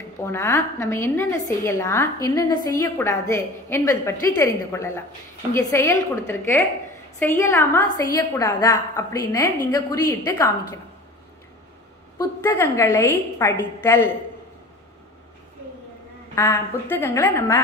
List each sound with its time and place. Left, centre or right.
0.2 s a woman's voice: centre
12.2 s a woman's voice: centre
16.3 s a woman's voice: centre